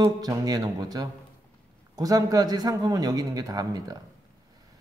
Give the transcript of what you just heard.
정리해 놓은 거죠. 고3까지 상품은 여기 있는 게 다입니다.